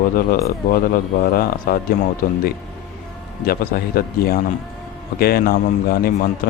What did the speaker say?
బోధల ద్వారా సాధ్యమవుతుంది. జపసహిత ధ్యానం. ఒకే నామం గాని మంత్రం.